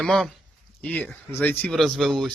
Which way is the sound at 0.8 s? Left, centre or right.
Left.